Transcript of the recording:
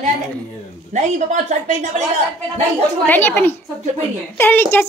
नहीं बाबा, शर्ट पहनना पड़ेगा। नहीं, पहनिए पहनिए। पहले।